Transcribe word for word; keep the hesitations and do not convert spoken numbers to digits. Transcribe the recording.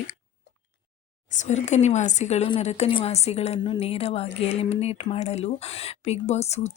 ಸ್ವರ್ಗ ನಿವಾಸಿಗಳು ನರಕ ನಿವಾಸಿಗಳನ್ನು ನೇರವಾಗಿ ಎಲಿಮಿನೇಟ್ ಮಾಡಲು ಬಿಗ್ ಬಾಸ್.